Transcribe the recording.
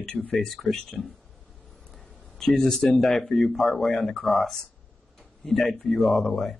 A two-faced Christian. Jesus didn't die for you part way on the cross. He died for you all the way.